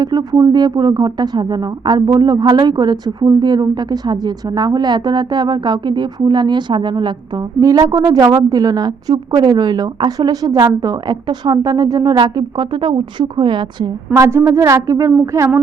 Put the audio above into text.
দেখলো ফুল দিয়ে পুরো ঘরটা সাজানো, আর বলল, ভালোই করেছো ফুল দিয়ে রুমটাকে সাজিয়েছো, না হলে এত রাতে আবার কাউকে দিয়ে ফুল আনিয়ে সাজানো লাগতো। নীলা কোনো জবাব দিল না, চুপ করে রইল। আসলে সে জানতো একটা সন্তানের জন্য রাকিব কতটা উৎসুক হয়ে আছে। মাঝে মাঝে রাকিবের মুখে এমন